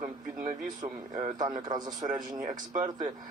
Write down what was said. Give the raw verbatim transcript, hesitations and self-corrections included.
Під навісом, е, там якраз зосереджені експерти.